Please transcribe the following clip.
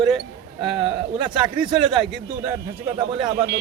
করে ওনার চাকরি চলে যায়, কিন্তু ওনার ফ্যাসিবাদ আমলে আবার।